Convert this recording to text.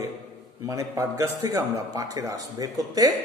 মানে পাট গাছ থেকে আমরা পাটের আঁশ বের করতে।